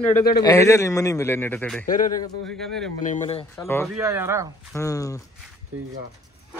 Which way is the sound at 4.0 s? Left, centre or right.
Centre.